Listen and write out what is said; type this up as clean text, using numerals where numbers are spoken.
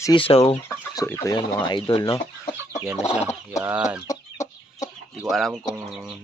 Siso. So ito yun mga idol, no? Yan na siya. Yan. Hindi ko alam kung